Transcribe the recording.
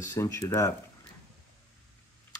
Cinch it up.